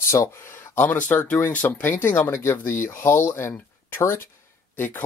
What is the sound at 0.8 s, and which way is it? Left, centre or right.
Speech, left.